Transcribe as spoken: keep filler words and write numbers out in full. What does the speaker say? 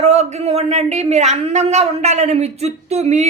ఆరోగ్యంగా ఉండండి, మీరు అందంగా ఉండాలని మీ జుట్టు మీ.